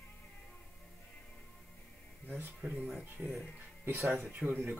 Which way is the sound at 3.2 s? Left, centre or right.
Centre.